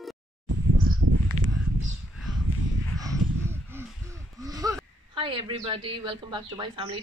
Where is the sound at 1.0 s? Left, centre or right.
Right.